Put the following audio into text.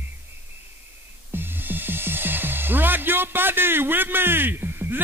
Rock your body with me.